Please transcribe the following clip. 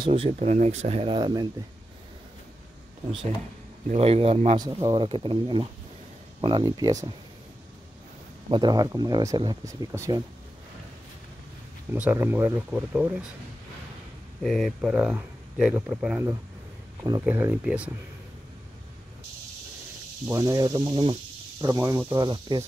Sucio, pero no exageradamente. Entonces le va a ayudar más a la hora que terminemos con la limpieza. Va a trabajar como debe ser las especificaciones. Vamos a remover los cobertores para ya irlos preparando con lo que es la limpieza. Bueno, ya removimos todas las piezas.